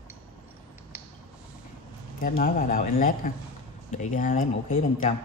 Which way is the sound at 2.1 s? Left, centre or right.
Left.